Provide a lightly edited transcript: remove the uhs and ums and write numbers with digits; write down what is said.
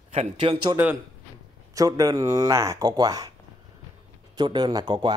Khẩn trương chốt đơn. Chốt đơn là có quà. Chốt đơn là có quà.